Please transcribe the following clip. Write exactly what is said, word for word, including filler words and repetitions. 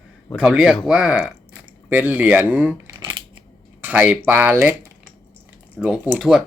เขาเรียกว่าเป็นเหรียญ ไข่ปลาเล็ก หลวงปู่ทวด